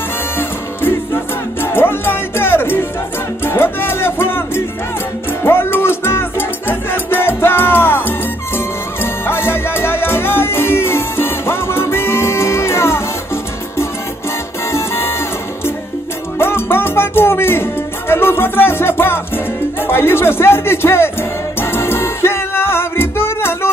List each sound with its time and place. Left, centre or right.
0.4 s music: left
14.7 s music: left
16.3 s music: left